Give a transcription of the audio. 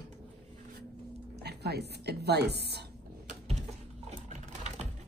Advice, advice.